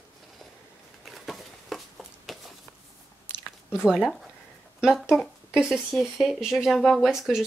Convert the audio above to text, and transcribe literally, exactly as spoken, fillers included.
Voilà. Maintenant que ceci est fait, je viens voir où est-ce que je